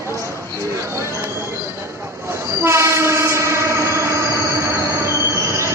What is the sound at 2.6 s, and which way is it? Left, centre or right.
Train, right.